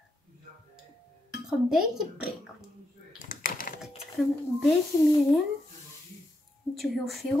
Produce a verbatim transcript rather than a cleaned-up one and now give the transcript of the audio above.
Ik ga een beetje prikken. Ik heb een beetje meer in. Niet zo heel veel.